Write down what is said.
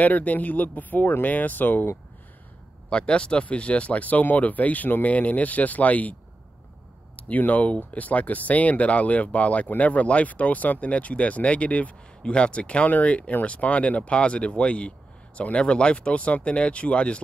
Better than he looked before, man. So like that stuff is just like so motivational, man. And it's just like, you know, it's like a saying that I live by. Like whenever life throws something at you that's negative, you have to counter it and respond in a positive way. So whenever life throws something at you, I just